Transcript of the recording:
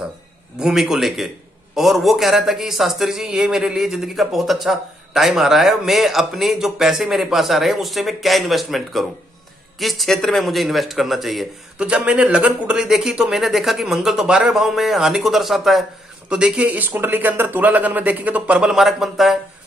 भूमि को लेके, और वो कह रहा था कि शास्त्री जी ये मेरे लिए जिंदगी का बहुत अच्छा टाइम आ रहा है, मैं अपने जो पैसे मेरे पास आ रहे हैं उससे मैं क्या इन्वेस्टमेंट करूं, किस क्षेत्र में मुझे इन्वेस्ट करना चाहिए। तो जब मैंने लगन कुंडली देखी तो मैंने देखा कि मंगल तो 12वें भाव में हानि को दर्शाता है। तो देखिए इस कुंडली के अंदर तुला लगन में देखेंगे तो प्रबल मारक बनता है।